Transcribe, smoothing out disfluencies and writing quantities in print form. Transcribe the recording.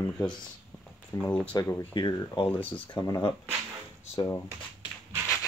Because from what it looks like over here, all this is coming up. So.